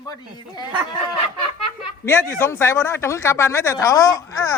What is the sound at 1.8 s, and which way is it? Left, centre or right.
Speech, centre.